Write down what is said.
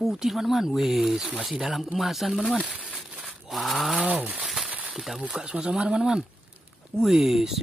Putih teman-teman. Wis, masih dalam kemasan teman-teman. Wow, kita buka sama-sama teman-teman. Wis.